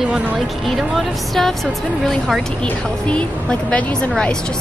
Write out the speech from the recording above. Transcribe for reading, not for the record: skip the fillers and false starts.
Want to like eat a lot of stuff, so it's been really hard to eat healthy. Like veggies and rice just